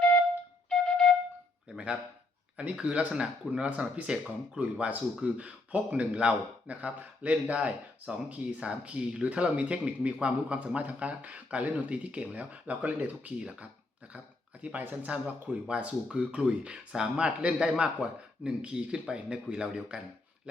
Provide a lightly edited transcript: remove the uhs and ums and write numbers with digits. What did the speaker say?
เห็นไหมครับ อันนี้คือลักษณะคุณลักษณะพิเศษของขลุ่ยวาซูคือพกหนึ่งเหลานะครับ เล่นได้ 2 คีย์3คีย์หรือถ้าเรามีเทคนิคมีความรู้ความสามารถทางการเล่นดนตรีที่เก่งแล้ว เราก็เล่นได้ทุกคีย์แหละครับนะครับ อธิบายสั้นๆว่าขลุ่ยวาซูคือขลุ่ยสามารถเล่นได้มากกว่า 1 คีย์ขึ้นไปในขลุ่ยเราเดียวกัน